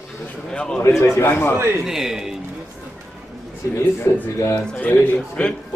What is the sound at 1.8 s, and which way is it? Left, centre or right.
Speech, centre.